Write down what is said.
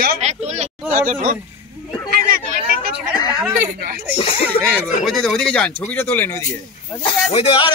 ওইদিকে যান, ছবিটা তোলেন ওইদিকে। ওই।